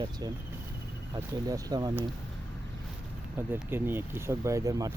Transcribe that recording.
আছেন। আর চলে আসলাম আমি আপনাদেরকে নিয়ে কৃষক ভাইদের মাঠে।